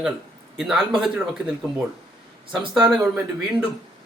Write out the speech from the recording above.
ഇന്ന് ആത്മഹത്യയുടെ വക്കിൽ നിൽക്കുമ്പോൾ സംസ്ഥാന ഗവൺമെൻറ് വീണ്ടും